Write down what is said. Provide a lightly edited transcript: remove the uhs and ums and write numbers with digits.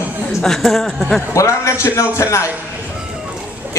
Well, I let you know tonight.